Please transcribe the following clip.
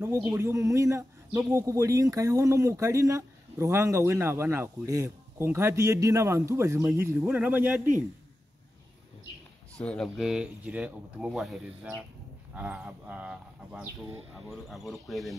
N'obu okuba ori omu mwina, n'obu okuba ori nkahi hoona omu karina, Ruhanga we naaba naakureeba. Kwonka hati ediini abantu bazimanyirire boona n'abanyadiini. So nabwe gire obutumwa obwaheereza abantu aborikwebembera.